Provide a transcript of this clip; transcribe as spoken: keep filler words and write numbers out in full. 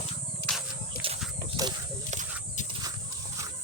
Side pala.